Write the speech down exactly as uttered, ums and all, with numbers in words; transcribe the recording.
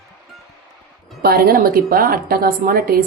பாருங்க, நமக்கு இப்போ அட்டகாசமான டேஸ்ட்.